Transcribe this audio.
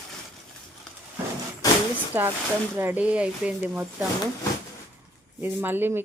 Full స్టాక్తో ready అయిపోయింది మొత్తము. ఇది మళ్ళీ మీకు.